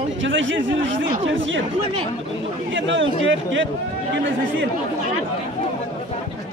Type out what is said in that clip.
Chim sa shisien, chim sa shisien, chim sa shisien. Kit nong, kit, kit. Kit sa shisien.